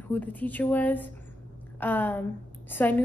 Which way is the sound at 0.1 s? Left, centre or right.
Centre.